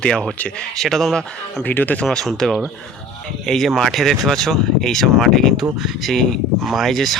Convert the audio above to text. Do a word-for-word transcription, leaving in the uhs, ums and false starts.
দেওয়া হচ্ছে, সেটা তোমরা ভিডিওতে তোমরা শুনতে পাবে। এই যে মাঠে দেখতে পাচ্ছ, এইসব মাঠে কিন্তু সেই মায়ের যে।